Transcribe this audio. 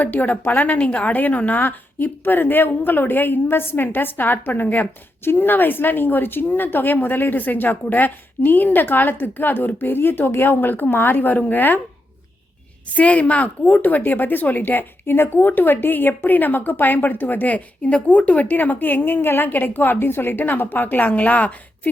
வட்டியோட பலனை நீங்கள் அடையணும்னா இப்போ இருந்தே உங்களுடைய இன்வெஸ்ட்மெண்ட்டை ஸ்டார்ட் பண்ணுங்க. சின்ன வயசில் நீங்கள் ஒரு சின்ன தொகையை முதலீடு செஞ்சால் கூட நீண்ட காலத்துக்கு அது ஒரு பெரிய தொகையாக உங்களுக்கு மாறி வருங்க. சரிம்மா, கூட்டு வட்டியை பற்றி சொல்லிட்டேன். இந்த கூட்டு வட்டி எப்படி நமக்கு பயன்படுத்துவது, இந்த கூட்டு வட்டி நமக்கு எங்கெங்கெல்லாம் கிடைக்கும் அப்படின்னு சொல்லிட்டு நம்ம பார்க்கலாங்களா?